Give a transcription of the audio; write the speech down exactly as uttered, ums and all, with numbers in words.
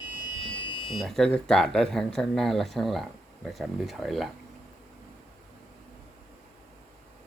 นะก็จะกาดได้ทั้งข้างหน้าและข้างหลังนะครับนี่ถอยหลัง